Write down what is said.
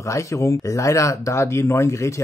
Bereicherung. Leider, da die neuen Geräte